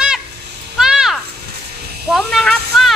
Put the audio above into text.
ก็ ผมนะครับก็